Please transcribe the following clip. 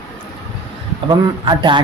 അപ്പം ആ.